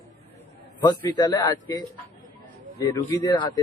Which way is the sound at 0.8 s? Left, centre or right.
Centre.